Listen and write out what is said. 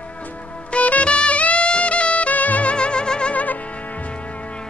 (no speech)